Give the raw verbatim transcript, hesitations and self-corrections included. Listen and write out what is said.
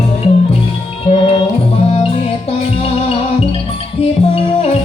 ขอความเมตตา พี่ป้า